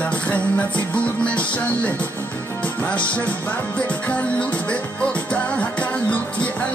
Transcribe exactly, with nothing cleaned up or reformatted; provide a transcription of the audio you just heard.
לכן הציבור משלם מה שבא בקלות, באותה הקלות.